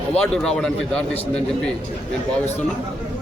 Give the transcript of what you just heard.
Award రావడానికి దారితీసిందని చెప్పి నేను భావిస్తున్నా.